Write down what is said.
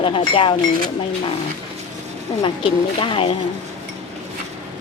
นะคะเจ้านี้ไม่มา ไม่มากินไม่ได้นะคะ